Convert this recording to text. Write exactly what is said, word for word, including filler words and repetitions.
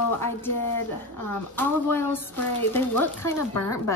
I did um, olive oil spray. They look kind of burnt, but